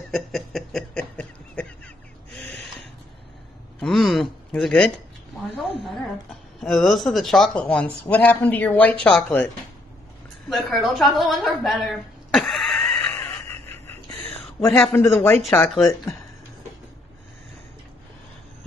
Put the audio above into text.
Mmm, is it good? Mine's all better. Oh, those are the chocolate ones. What happened to your white chocolate? The curdled chocolate ones are better. What happened to the white chocolate?